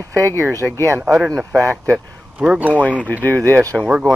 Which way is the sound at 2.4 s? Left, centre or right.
Centre.